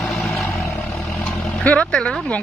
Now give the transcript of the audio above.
คือรถแต่ละรุ่นของ